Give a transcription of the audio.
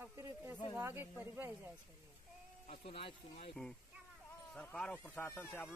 फिर ऐसे भागे परिवार जाए। सुनाए सुनाए। सरकार और प्रशासन से आप।